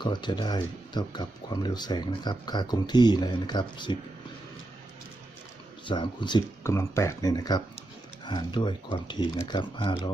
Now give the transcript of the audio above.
ก็จะได้เท่ากับความเร็วแสงนะครับ ค่าคงที่เลยนะครับ 13 คูณ 10กำลัง8เนี่ยนะครับ หารด้วยความถี่นะครับ